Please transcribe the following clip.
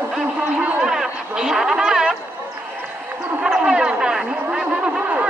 En Sonny Boeren.